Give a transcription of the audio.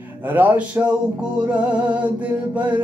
راشه وګوره دلبر.